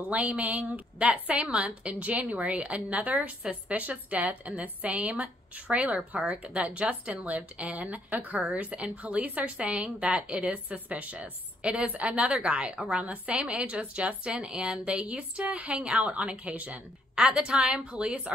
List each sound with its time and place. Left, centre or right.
0.1 s a woman's voice: centre